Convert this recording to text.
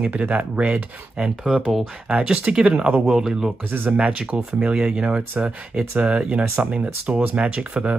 A bit of that red and purple, just to give it an otherworldly look, because this is a magical familiar, you know, it's a you know, something that stores magic for the